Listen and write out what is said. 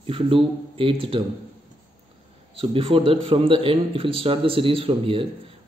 If you do 8th term, so before that, from the end, if you start the series from here,